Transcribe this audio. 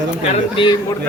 कारण ते मोडकं.